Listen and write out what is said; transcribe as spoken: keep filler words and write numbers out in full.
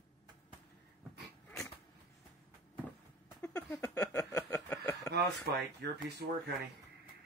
Oh, Spike, you're a piece of work, honey.